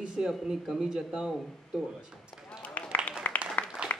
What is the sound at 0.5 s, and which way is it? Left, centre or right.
Speech, centre.